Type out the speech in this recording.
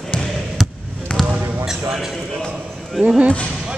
One shot. Mm-hmm.